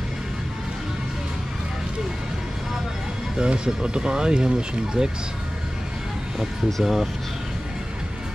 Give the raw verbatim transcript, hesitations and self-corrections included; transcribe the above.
Da ist jetzt auch drei, hier haben wir schon sechs. Apfelsaft.